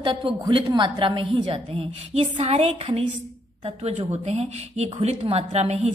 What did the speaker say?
तत्व घुलित मात्रा में ही जाते हैं। ये सारे खनिज तत्व जो होते हैं ये घुलित मात्रा में ही।